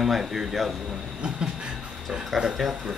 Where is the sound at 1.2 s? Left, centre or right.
Right.